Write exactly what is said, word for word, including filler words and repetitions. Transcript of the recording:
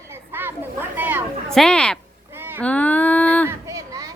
แซ่บเออ เพศนะ.